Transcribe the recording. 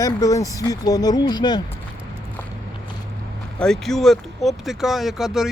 Ambient світло наружне. IQ LED оптика, яка до